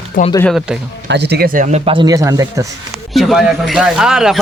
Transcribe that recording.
50,000 টাকা। আচ্ছা ঠিক আছে, আপনি পাশে নিয়ে আসেন, আমি দেখতেছি। ভাই এখন যাই। আর।